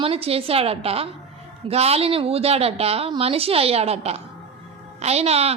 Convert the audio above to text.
చేశాడట, గాలిని ఊదాడట, మనిషి అయ్యాడట. అయినా.